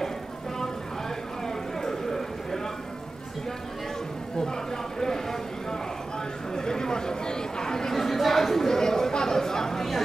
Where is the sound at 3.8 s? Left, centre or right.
Centre.